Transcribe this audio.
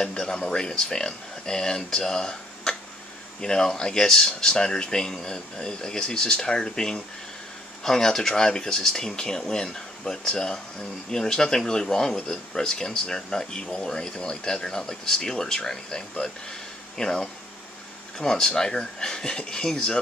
That I'm a Ravens fan, and you know, I guess Snyder's being, I guess he's just tired of being hung out to dry because his team can't win. But, and, you know, there's nothing really wrong with the Redskins. They're not evil or anything like that. They're not like the Steelers or anything. But, you know, come on, Snyder. He's up.